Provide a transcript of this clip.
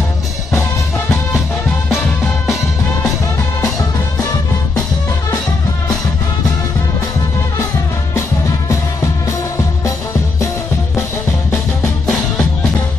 (no speech)